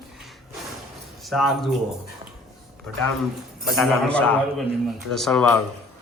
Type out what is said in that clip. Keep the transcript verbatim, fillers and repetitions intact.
શાક જુઓ, બટાકા બટાકાનું શાક, લસણ વાળું.